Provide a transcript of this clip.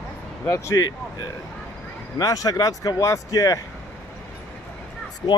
Znači, naša gradska vlast je sklonila